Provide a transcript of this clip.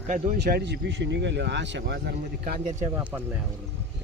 काय 200-250 पिशवी निघाले अशा बाजारमध्ये कांद्याच्या बापाला नाही आवडत.